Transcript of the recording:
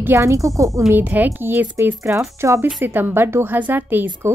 वैज्ञानिकों को उम्मीद है कि ये स्पेसक्राफ्ट 24 सितंबर 2023 को